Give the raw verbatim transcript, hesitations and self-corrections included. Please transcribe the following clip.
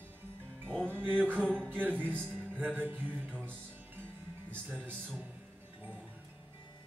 Om vi sjunker, visst räddar Gud oss. Visst är det så, mor.